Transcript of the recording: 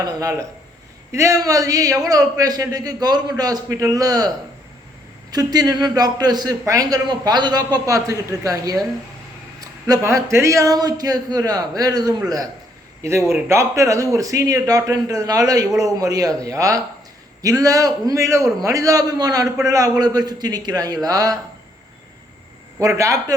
ஆனதுனால. இதே மாதிரியே எவ்வளோ பேஷண்ட்டுக்கு கவர்மெண்ட் ஹாஸ்பிட்டலில் சுற்றி நின்று டாக்டர்ஸு பயங்கரமாக பாதுகாப்பாக பார்த்துக்கிட்டு இருக்காங்க. இல்லைப்பா, தெரியாமல் கேட்குறான், வேறு எதுவும் இல்லை. இது ஒரு டாக்டர், அது ஒரு சீனியர் டாக்டர்ன்றதுனால இவ்வளவு மரியாதையா? இல்லை உண்மையில் ஒரு மனிதாபிமான அடிப்படையில் அவ்வளோ பேர் சுற்றி நிற்கிறாங்களா? ஒரு டாக்டர்.